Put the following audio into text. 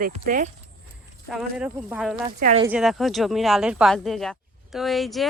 দেখতে, তো আমাদেরও খুব ভালো লাগছে। আর এই যে দেখো জমির আলের পাশ দিয়ে যা, তো এই যে।